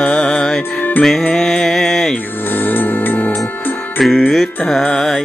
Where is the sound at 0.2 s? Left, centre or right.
Centre.